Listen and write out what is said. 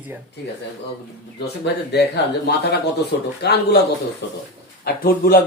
ঠিক আছে, দর্শক ভাইদের দেখান যে মাথাটা কত ছোট, কানগুলা কত ছোট, আর ঠোঁটগুলা।